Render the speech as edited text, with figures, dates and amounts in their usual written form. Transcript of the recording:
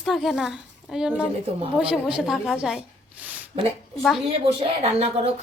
থাকে না, ওই জন্য বসে বসে থাকা যায়। মানে শুয়ে বসে রান্না করো।